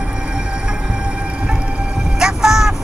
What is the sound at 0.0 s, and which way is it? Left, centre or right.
Whale vocalization, centre.